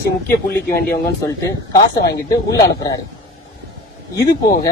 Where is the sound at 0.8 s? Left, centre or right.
Left.